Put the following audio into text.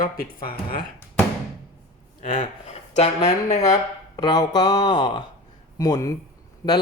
ก็ปิดฝา จากนั้นนะครับเราก็ หมุนด้าน